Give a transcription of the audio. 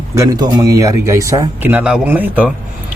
Ganito ang mangyayari guys ha. Kinalawang na ito.